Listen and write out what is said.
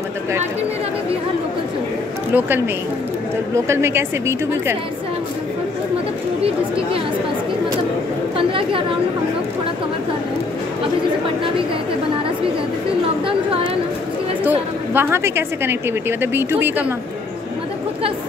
मतलब करते हो? मार्केट मेरा अभी बिहार लोकल चल रहा है। लोकल में ही। तो लोकल में कैसे B2B कर? सहरसा है, मुजफ्फरपुर, मतलब जो भी डिस्ट्रिक्ट के आसपास के, मतलब 15 के अराउंड हम लोग थोड़ा कवर कर रहे हैं। अभी जैसे पटना भी गए थे, बनारस भी गए थे, फिर लॉकडाउन जो आया ना उसकी वजह से तो वहाँ पे कैसे कनेक्टिविटी, मतलब B2B का मतलब खुद का।